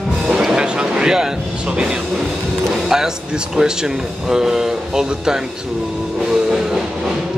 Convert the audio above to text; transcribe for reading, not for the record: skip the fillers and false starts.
Budapest, Hungary, Slovenia. I ask this question all the time to.